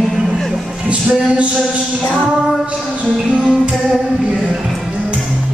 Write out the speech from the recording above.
It's been 6 months since you've been here.